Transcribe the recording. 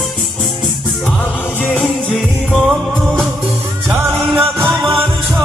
আমি যে নিজেই মত্ত, জানি না তোমার।